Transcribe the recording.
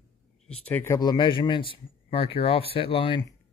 Just take a couple of measurements, mark your offset line.